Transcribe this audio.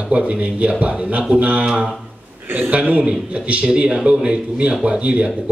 Vinakuwa vinaingia pale, na kuna kanuni ya kisheria ambayo unaitumia kwa ajili ya.